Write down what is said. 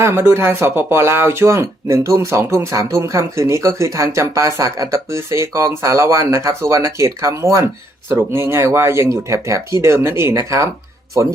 มาดูทางสปปลาวช่วง1ทุ่ม2ทุ่ม3ทุ่มค่ำคืนนี้ก็คือทางจำปาสักอัตตปือเซกองสารวันนะครับสุวรรณเขตคำม่วน สรุปง่ายๆว่ายังอยู่แถบๆที่เดิมนั่นเองนะครับฝน